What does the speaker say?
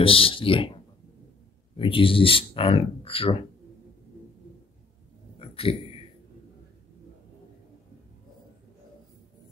Here, which is this, and draw. Okay.